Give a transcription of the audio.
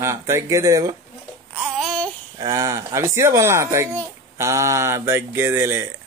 తగ్గేదే. अभी सीधा बोलना। తగ్గేదేలే.